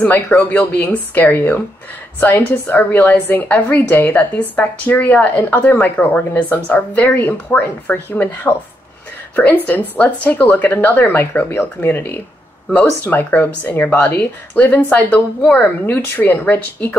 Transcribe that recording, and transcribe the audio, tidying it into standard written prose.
Microbial beings scare you. Scientists are realizing every day that these bacteria and other microorganisms are very important for human health. For instance, let's take a look at another microbial community. Most microbes in your body live inside the warm, nutrient-rich